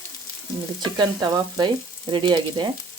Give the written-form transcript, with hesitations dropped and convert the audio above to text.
ನೋಡಿ, ಚಿಕನ್ ತವಾ ಫ್ರೈ ರೆಡಿಯಾಗಿದೆ.